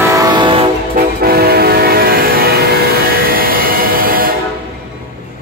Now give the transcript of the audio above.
(no speech)